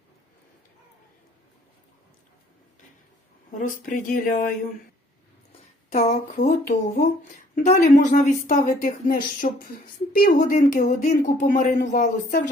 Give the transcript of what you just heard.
Розподіляю. Так, готово. Далі можна відставити, щоб півгодинки, годинку помаринувалось. Це вже